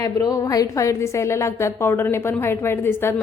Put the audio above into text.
Eyebrow white white दिसायला लागतात, पावडरने पण व्हाईट व्हाईट दिसतात.